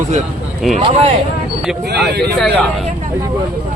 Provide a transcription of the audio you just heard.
చెప్పాగా.